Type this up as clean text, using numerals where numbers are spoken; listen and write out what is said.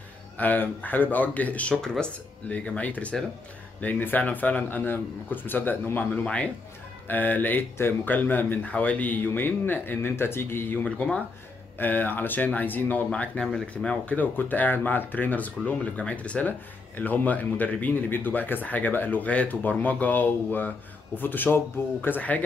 حابب أوجه الشكر بس لجمعية رسالة، لأن فعلا فعلا أنا ما كنتش مصدق ان هم عملوه معايا. لقيت مكالمة من حوالي يومين ان انت تيجي يوم الجمعة علشان عايزين نقعد معاك نعمل اجتماع وكده، وكنت قاعد مع ال trainers كلهم اللي في جمعية رسالة، اللي هم المدربين اللي بيدوا بقى كذا حاجة بقى، لغات وبرمجه وفوتوشوب وكذا حاجة.